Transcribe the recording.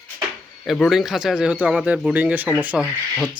এই ব্রুডিং খাঁচায় যেহেতু আমাদের ব্রুডিংয়ের সমস্যা হচ্ছে।